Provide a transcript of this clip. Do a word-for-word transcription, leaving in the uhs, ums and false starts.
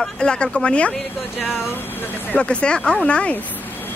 La calcomanía. Acrílico, gel, lo que sea. Lo que sea. Oh, nice.